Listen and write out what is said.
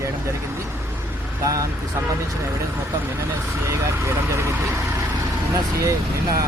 చేయడం జరిగింది. దానికి సంబంధించిన ఎవిడెన్స్ మొత్తం నిన్ననే సిఐ గారికి ఇవ్వడం జరిగింది. నిన్న.